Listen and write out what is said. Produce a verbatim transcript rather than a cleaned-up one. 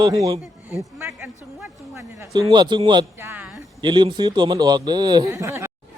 หู มักอันสุงวดสุงวดนี่แหละ สุงวดสุงวด จ้า อย่าลืมซื้อตัวมันออกเด้อ